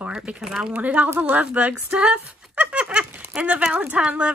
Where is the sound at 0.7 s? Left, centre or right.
Right.